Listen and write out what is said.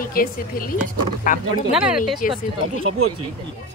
ନେଇକି ଆସିଥିଲି, ପାମ୍ପଡ଼ ମଧ୍ୟ ନେଇକି ଆସିଥିଲି। ସବୁ ଅଛି।